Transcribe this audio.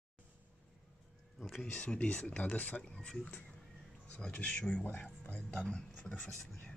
Okay, so this is another side of it. So I just show you what have I done for the first layer.